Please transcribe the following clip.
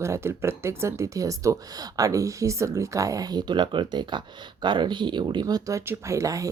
घरातील प्रत्येकजण तिथे असतो आणि ही सगळी काय आहे तुला कळतंय का? कारण ही एवढी महत्त्वाची फाईल आहे.